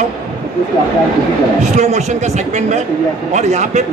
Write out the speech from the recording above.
Slow motion का segment में और यहाँ पे।